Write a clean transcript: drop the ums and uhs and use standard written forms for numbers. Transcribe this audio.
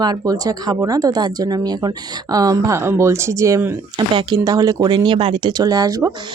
আর বলছে খাবো না, তো তার জন্য আমি এখন বলছি যে প্যাকিং তাহলে করে নিয়ে বাড়িতে চলে আসবো।